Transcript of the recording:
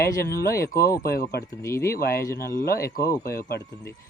వాయుయానంలో ఎక్కువ ఉపయోగపడుతుంది. ఇది వాయుయానంలో ఎక్కువ ఉపయోగపడుతుంది.